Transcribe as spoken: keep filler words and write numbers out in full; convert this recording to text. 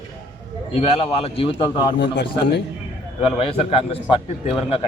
ఈవేళ వాళ్ళ జీవితాలతో ఆడుకున్న విషయాన్ని ఈవేళ వైఎస్ఆర్ కాంగ్రెస్ పార్టీ తీవ్రంగా.